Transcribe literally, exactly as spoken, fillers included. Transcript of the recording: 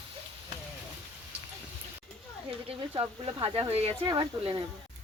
Vegetable চপগুলো ভাজা হয়ে গেছে, এবার তুলে নেব।